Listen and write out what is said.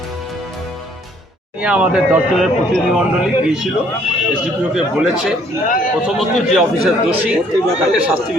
নিয়ে আমাদের 10 জনের প্রতিনিধিমণ্ডলী গিয়েছিল, এসডিপিওকে বলেছে প্রথমত যে অফিসার দোষী তাকে শাস্তি।